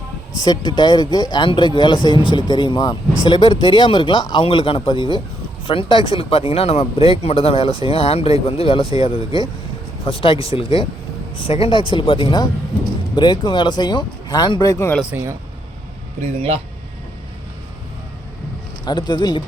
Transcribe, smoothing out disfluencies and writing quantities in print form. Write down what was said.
Set டயருக்கு hand brake வேலை செய்யும்னு சொல்லி தெரியுமா? சில பேர் தெரியாமல் இருக்கலாம், அவங்களுக்கான பதிவு. ஃப்ரண்ட் ஆக்சிலுக்கு பார்த்தீங்கன்னா நம்ம பிரேக் மட்டும் தான் வேலை செய்யும், ஹேண்ட் பிரேக் வந்து வேலை செய்யாததுக்கு ஃபஸ்ட் ஆக்சிலுக்கு. செகண்ட் ஆக்சில் பார்த்தீங்கன்னா பிரேக்கும் வேலை செய்யும், ஹேண்ட் பிரேக்கும் வேலை செய்யும். புரியுதுங்களா? அடுத்தது லிஃப்ட்.